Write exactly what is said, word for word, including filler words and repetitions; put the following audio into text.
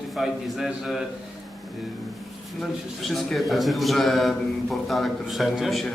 Spotify, Deezerze, y, No, wszystkie te duże mm, portale, które Wszędzie? zajmują się.